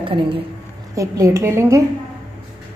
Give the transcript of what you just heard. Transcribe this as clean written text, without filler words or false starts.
करेंगे। एक प्लेट ले लेंगे।